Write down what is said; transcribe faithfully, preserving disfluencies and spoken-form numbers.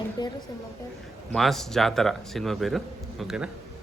పేరు, సినిమా పేరు? మాస్ జాతర సినిమా పేరు, ఓకేనా?